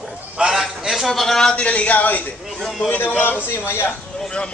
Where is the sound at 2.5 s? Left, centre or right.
Centre.